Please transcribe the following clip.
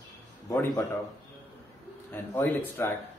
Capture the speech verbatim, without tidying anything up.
body butter, and oil extract.